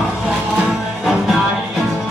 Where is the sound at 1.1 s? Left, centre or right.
Centre.